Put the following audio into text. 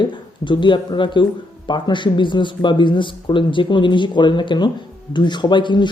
যদি আপনারা কেউ পার্টনারশিপ বিজনেস বা বিজনেস করেন, যে কোনো জিনিসই করেন না কেন, দুই সবাইকে কিন্তু।